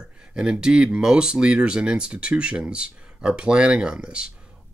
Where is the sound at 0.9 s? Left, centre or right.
Centre.